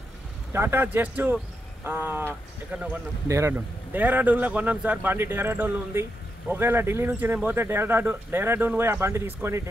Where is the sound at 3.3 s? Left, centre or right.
Right.